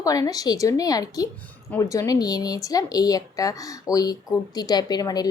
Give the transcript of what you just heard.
করে না, সেই জন্যেই আর কি ওর জন্য নিয়ে নিয়েছিলাম এই একটা ওই কুর্তি টাইপের, মানে।